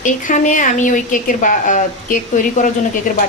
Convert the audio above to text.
এখানে আমি ওই কেক তৈরি করার জন্য কেকের।